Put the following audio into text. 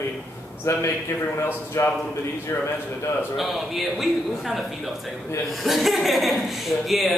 Does that make everyone else's job a little bit easier? I imagine it does, right? Yeah, we kind of feed off Taylor. Yeah. Yeah.